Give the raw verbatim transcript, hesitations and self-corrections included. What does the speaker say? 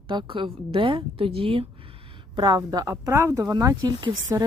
Так де тоді правда? А правда, вона тільки всередині.